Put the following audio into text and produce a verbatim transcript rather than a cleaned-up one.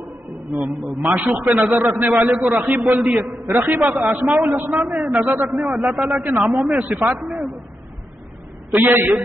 माशूक पे नजर रखने वाले को रकीब बोल दिए। रकीब अस्माउल हसना में नजर रखने वाले, अल्लाह ताला के नामों में, सिफात में। तो ये।